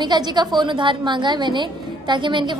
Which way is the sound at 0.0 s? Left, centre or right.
Centre.